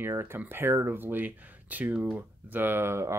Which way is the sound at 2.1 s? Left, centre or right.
Right.